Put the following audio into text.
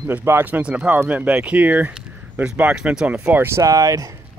There's box vents and a power vent back here. There's box vents on the far side.